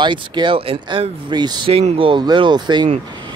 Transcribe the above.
Scale and every single little thing.